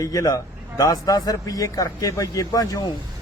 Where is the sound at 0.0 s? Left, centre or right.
Left.